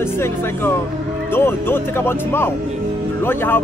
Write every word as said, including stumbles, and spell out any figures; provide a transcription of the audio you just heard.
Saying it's like uh, don't don't think about tomorrow. The Lord Yahweh.